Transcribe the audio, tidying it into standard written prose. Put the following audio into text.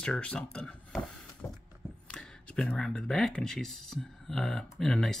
Something. Spin around to the back, and she's in a nice